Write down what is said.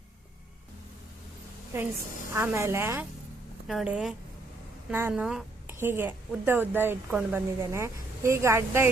Friends, ಆಮೇಲೆ ನೋಡಿ, ನಾನು ಹೀಗೆ ಉದ್ದ ಉದ್ದ ಇಟ್ಕೊಂಡು ಬಂದಿದ್ದೇನೆ. ಹೀಗೆ ಅಡ್ಡ.